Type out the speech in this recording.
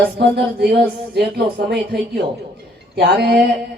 10-15 દિવસ જેટલો સમય થઈ ગયો ત્યારે.